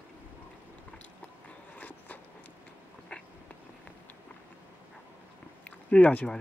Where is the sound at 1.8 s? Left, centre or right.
Left.